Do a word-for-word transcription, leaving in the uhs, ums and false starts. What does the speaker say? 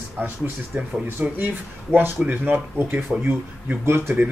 And school system for you. So if one school is not okay for you, you go to the